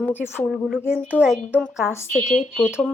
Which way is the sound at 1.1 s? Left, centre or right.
Centre.